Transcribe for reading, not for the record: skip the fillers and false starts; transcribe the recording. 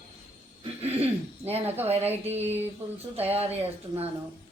నేను ఒక వెరైటీ పులుసు తయారు చేస్తున్నాను.